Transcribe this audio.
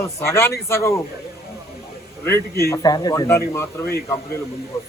సగానికి సగం రేటుకి కొనడానికి మాత్రమే ఈ కంపెనీలు ముందుకు వస్తాయి.